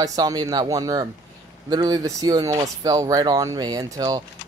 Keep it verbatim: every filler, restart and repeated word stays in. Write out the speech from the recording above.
Saw me in that one room. Literally, the ceiling almost fell right on me until